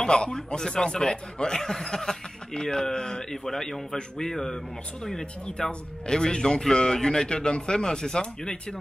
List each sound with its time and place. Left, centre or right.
0.0 s speech: left